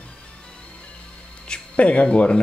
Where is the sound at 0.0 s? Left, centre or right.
Centre.